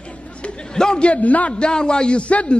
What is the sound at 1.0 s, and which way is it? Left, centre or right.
Speech, left.